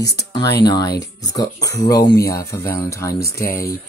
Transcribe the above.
Ionide has got Chromia for Valentine's Day.